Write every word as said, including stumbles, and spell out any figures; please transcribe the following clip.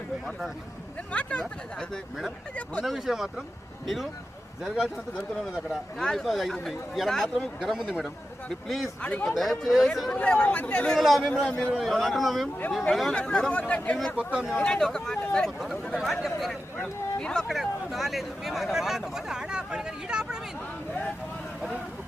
మాట్లాడండి. నేను మాట్లాడుతున్నా కదా. అయితే మేడం, ఉన్న విషయం మాత్రం మీరు జరగాల్సినంత జరుగుతూనే ఉన్నది అక్కడ. ఏదైతే అది అవుతుంది. ఇలా మాత్రం గరం ఉంది మేడం. మీరు ప్లీజ్, మీరు దయచేసి తెలుగులో మేము మీరు ఏమన్నా అంటున్నాం మేము? మేడం, మేడం, మీరు మేము కొత్త మేము వినండి ఒక మాట. సరే, ఒక ఒక మాట చెప్తానండి. మీరు అక్కడ రాలేదు, మేము అక్కడ రాకపోతే ఆడ ఆపండి, కానీ ఈడ ఆపడం ఏంది? అది.